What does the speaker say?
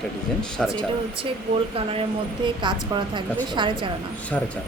Design 4.5। এটা হচ্ছে gold কালারের মধ্যে কাজ করা থাকবে, 4.5 আনা। 4.5।